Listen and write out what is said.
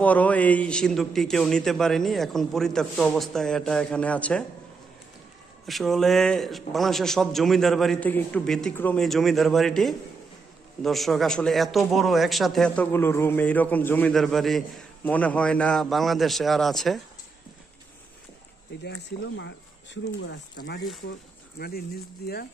পরও এই সিন্দুকটি কেউ নিতে পারেনি, এখন পরিত্যক্ত অবস্থায় এটা এখানে আছে। আসলে বাংলাদেশের সব জমিদার বাড়ি থেকে একটু ব্যতিক্রম এই জমিদার বাড়িটি। দর্শক, আসলে এত বড় একসাথে এতগুলো রুম, এইরকম জমিদার বাড়ি মনে হয় না বাংলাদেশে আর আছে। এটা ছিল সুড়ঙ্গ রাস্তা, মাটির নিচ দিয়া।